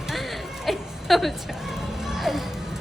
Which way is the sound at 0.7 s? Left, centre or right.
Centre.